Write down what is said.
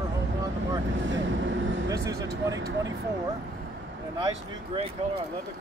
Home on the market today. This is a 2024 in a nice new gray color. I love the